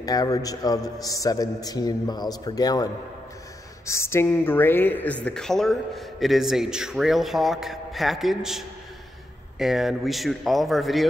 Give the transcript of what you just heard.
Average of 17 miles per gallon. Stingray is the color. It is a Trailhawk package, and we shoot all of our videos.